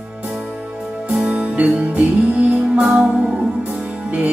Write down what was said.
Đừng đi mau. Để.